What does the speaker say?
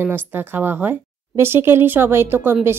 নাস্তা খাওয়া হয়। বেসিক্যালি সবাই তো কম বেশি।